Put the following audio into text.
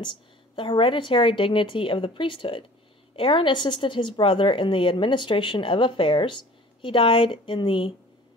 The hereditary dignity of the priesthood. Aaron assisted his brother in the administration of affairs. He died in the